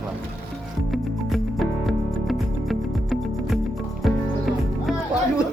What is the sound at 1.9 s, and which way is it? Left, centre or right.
Music, centre.